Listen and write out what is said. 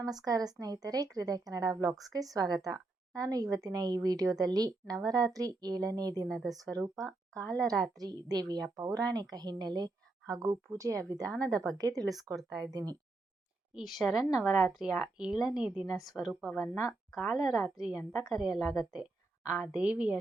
ನಮಸ್ಕಾರ ಸ್ನೇಹಿತರೆ, ಕ್ರೀಡೆ ಕನ್ನಡ ವ್ಲಾಗ್ಸ್ಗೆ ಸ್ವಾಗತ. ನಾನು ಇವತ್ತಿನ ಈ ವಿಡಿಯೋದಲ್ಲಿ ನವರಾತ್ರಿ ಏಳನೇ ದಿನದ ಸ್ವರೂಪ, ಕಾಲರಾತ್ರಿ ದೇವಿಯ ಪೌರಾಣಿಕ ಹಿನ್ನೆಲೆ ಹಾಗೂ ಪೂಜೆಯ ವಿಧಾನದ ಬಗ್ಗೆ ತಿಳಿಸ್ಕೊಡ್ತಾ ಇದ್ದೀನಿ. ಈ ಶರನ್ನವರಾತ್ರಿಯ ಏಳನೇ ದಿನ ಸ್ವರೂಪವನ್ನು ಕಾಲರಾತ್ರಿ ಅಂತ ಕರೆಯಲಾಗತ್ತೆ. ಆ ದೇವಿಯ